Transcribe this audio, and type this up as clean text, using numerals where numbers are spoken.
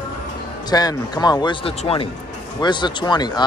10. Come on, where's the 20? Where's the 20?